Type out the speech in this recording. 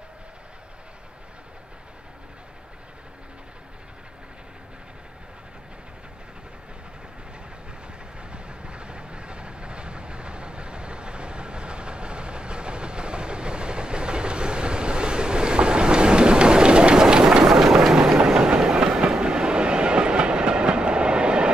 (no speech)